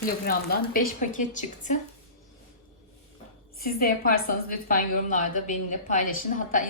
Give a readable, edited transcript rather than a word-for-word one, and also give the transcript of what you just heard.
Kilogramdan 5 paket çıktı. Siz de yaparsanız lütfen yorumlarda benimle paylaşın. Hatta